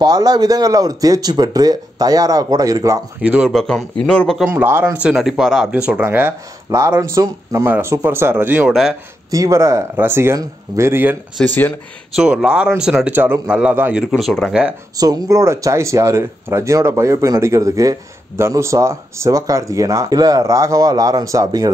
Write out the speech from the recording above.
பல விதங்களில் அவர் தேர்ச்சி பெற்று தயாராக கூட இருக்கலாம். இது ஒரு பக்கம். இன்னொரு பக்கம் லாரன்ஸ் நடிப்பாரா அப்படின்னு சொல்கிறாங்க. லாரன்ஸும் நம்ம சூப்பர் ஸ்டார் ரஜினியோட தீவிர ரசிகன், வெறியன், சிஷியன். ஸோ லாரன்ஸ் நடித்தாலும் நல்லா தான் இருக்குன்னு சொல்கிறாங்க. ஸோ உங்களோட சாய்ஸ் யார்? ரஜினியோட பயோபிக் நடிக்கிறதுக்கு தனுஷா, சிவகார்த்திகேயனா, இல்லை ராகவா லாரன்ஸா அப்படிங்கிறது?